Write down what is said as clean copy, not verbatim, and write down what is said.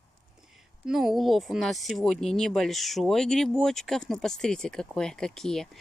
Ну, улов у нас сегодня небольшой грибочков. Ну, посмотрите, какие.